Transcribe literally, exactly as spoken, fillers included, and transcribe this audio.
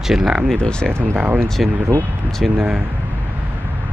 Triển lãm thì tôi sẽ thông báo lên trên group, trên uh,